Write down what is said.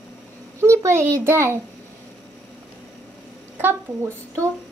Не поедаем капусту.